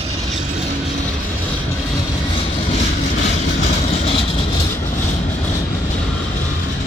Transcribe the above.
(no speech)